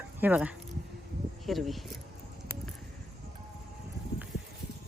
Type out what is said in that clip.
हे बघा हिरवी.